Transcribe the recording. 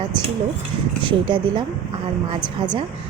ছিল সেইটা দিলাম, আর মাছ ভাজা।